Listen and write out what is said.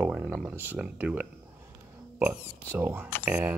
in and I'm just going to do it. But so, and.